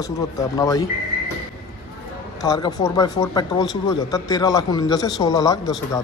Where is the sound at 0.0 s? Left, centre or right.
Centre.